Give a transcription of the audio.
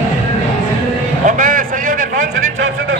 और मैं सैयद इरफान सलीम साहब से।